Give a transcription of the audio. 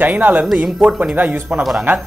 சைனால இருந்து இம்போர்ட் பண்ணி தான் யூஸ் பண்ண போறாங்க.